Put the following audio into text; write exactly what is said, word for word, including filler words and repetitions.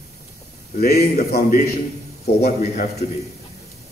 Laying the foundation for what we have today.